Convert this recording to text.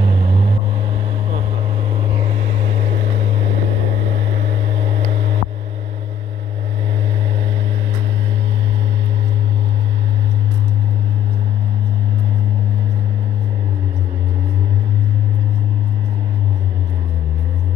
(no speech)